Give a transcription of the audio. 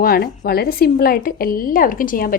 ആണ്. വളരെ സിമ്പിളായിട്ട് എല്ലാവർക്കും ചെയ്യാൻ പറ്റും.